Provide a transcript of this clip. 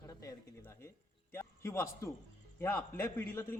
तयार केलेला आहे. त्या ही वास्तू ह्या आपल्या पिढीला तरी.